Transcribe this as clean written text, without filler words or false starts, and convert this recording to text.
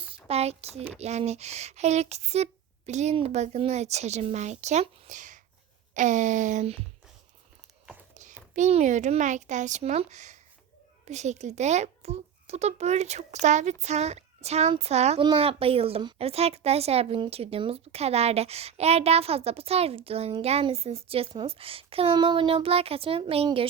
Belki yani Hello Kitty Blind Bag'ını açarım belki. Bilmiyorum, belki de açmam. Bu şekilde. Bu da böyle çok güzel bir çanta. Buna bayıldım. Evet arkadaşlar, bugünkü videomuz bu kadardı. Eğer daha fazla bu tarz videoların gelmesini istiyorsanız kanalıma abone olup like atmayı unutmayın. Görüşürüz.